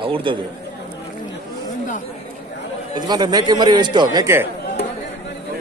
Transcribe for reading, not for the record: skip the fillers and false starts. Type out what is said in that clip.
ಅವ್ರದ್ದು. ಯಜಮಾನ್ರೆ, ಮೇಕೆ ಮರಿ ಎಷ್ಟು ಮೇಕೆ?